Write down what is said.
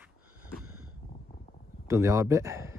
Done the hard bit.